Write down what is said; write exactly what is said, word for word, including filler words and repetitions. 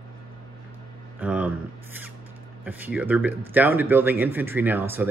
Um, a few, they're down to building infantry now, so.